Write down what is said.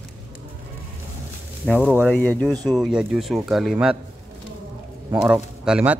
Nah, wala yajuzu, yajuzu kalimat mu'rab, kalimat.